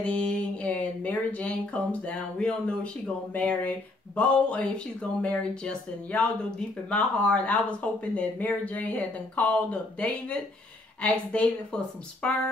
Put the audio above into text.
And Maryjane comes down. We don't know if she's gonna marry Bo or if she's gonna marry Justin. Y'all know deep in my heart, I was hoping that Maryjane had done called up David, asked David for some sperm.